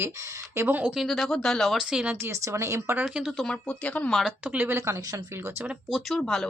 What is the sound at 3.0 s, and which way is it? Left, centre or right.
Speech, centre.